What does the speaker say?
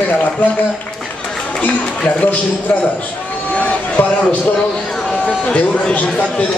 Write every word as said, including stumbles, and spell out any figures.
La placa y las dos entradas para los toros de un representante de